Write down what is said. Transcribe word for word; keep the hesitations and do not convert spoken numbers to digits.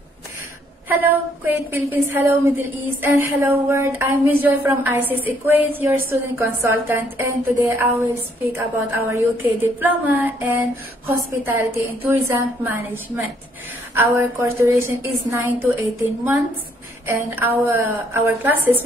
Hello Kuwait, Philippines, hello Middle East, and hello world. I'm Miss Joy from I C S Kuwait, your student consultant, and today I will speak about our U K diploma and hospitality and tourism management. Our course duration is nine to eighteen months, and our, our classes